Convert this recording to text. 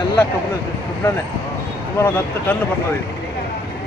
ಎಲ್ಲ ಕಬ್ಬಣನೇ ಸುಮಾರು ಒಂದು 10 ಟನ್ ಬರ್ತದೆ ಇದು.